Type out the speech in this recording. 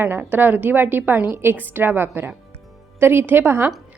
तर अर्धी वाटी पाणी एक्स्ट्रा वापरा. तर इथे पहा.